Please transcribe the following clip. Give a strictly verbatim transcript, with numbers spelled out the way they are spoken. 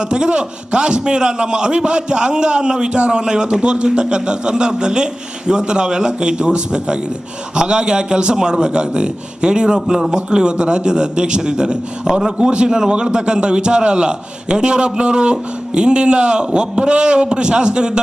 ತೆಗೆದು ಕಾಶ್ಮೀರ ನಮ್ಮ ಅವಿಭಾಜ್ಯ ಅಂಗ ಅನ್ನೋ ವಿಚಾರವನ್ನು ಇವತ್ತು ತೋರಿಸಿರ್ತಕ್ಕಂಥ ಸಂದರ್ಭದಲ್ಲಿ ಇವತ್ತು ನಾವೆಲ್ಲ ಕೈ ಜೋಡಿಸ್ಬೇಕಾಗಿದೆ. ಹಾಗಾಗಿ ಆ ಕೆಲಸ ಮಾಡಬೇಕಾಗ್ತದೆ. ಯಡಿಯೂರಪ್ಪನವ್ರ ಮಕ್ಕಳು ಇವತ್ತು ರಾಜ್ಯದ ಅಧ್ಯಕ್ಷರಿದ್ದಾರೆ. ಅವ್ರನ್ನ ಕೂರಿಸಿ ನಾನು ಹೊಗಳ್ತಕ್ಕಂಥ ವಿಚಾರ ಅಲ್ಲ. ಯಡಿಯೂರಪ್ಪನವರು ಹಿಂದಿನ ಒಬ್ಬರೇ ಒಬ್ಬರು ಶಾಸಕರಿದ್ದ.